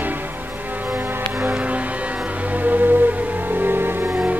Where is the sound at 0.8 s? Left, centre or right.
Right.